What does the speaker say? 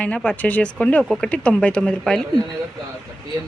అయినా పర్చేస్ చేసుకోండి. ఒక్కొక్కటి 99 రూపాయలు.